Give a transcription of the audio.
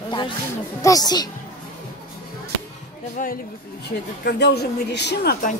Так, подожди. Давай или выключи этот. Когда уже мы решим окончательно.